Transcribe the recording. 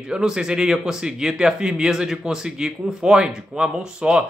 Eu não sei se ele ia conseguir ter a firmeza de conseguir com um forehand, com uma mão só.